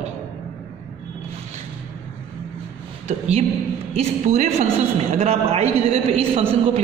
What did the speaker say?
तो ये इस पूरे फंक्शंस में अगर आप आई की जगह पे इस फंक्शन को।